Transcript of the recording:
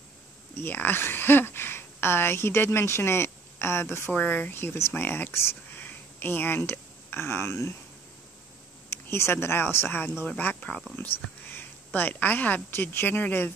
Yeah. He did mention it before he was my ex, and he said that I also had lower back problems. But I have degenerative